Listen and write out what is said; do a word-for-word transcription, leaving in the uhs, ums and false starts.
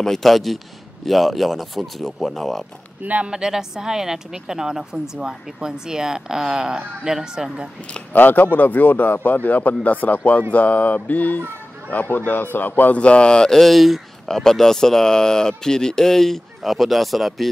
Mahitaji ya, ya wanafunzi waliokuwa nao hapa. Na madarasa haya yanatumika na wanafunzi wapi kuanzia uh, darasa la ngapi? Ah, kama unavyoona hapa hapa ni darasa la kwanza B, hapo darasa la kwanza A, hapa darasa la pili A, hapo darasa la pili.